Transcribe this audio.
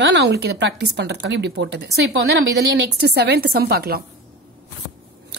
நான் உங்களுக்கு இதை ப்ராக்டிஸ் பண்றதுக்காக இப்படி போட்டது. ஸோ இப்போ வந்து நம்ம இதுலயே next seventh some பார்க்கலாம்.